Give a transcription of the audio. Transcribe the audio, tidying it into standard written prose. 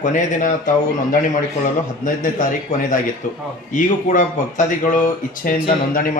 ಕೊನೆಯ ದಿನ ತಾವು ನೋಂದಣಿ ಮಾಡಿಕೊಳ್ಳಲು 15ನೇ ತಾರೀಕು ಕೊನೆಯದಾಗಿತ್ತು. ಈಗೂ ಕೂಡ ಭಕ್ತಾದಿಗಳು ಇಚ್ಛೆಯಿಂದ ನೋಂದಣಿ.